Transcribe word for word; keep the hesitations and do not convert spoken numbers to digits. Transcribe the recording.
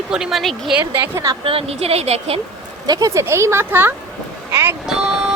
পরিমাণে ঘের দেখেন, আপনারা নিজেরাই দেখেন, দেখেছেন এই মাথা একদম।